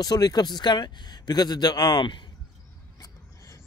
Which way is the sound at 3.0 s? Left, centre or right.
Left.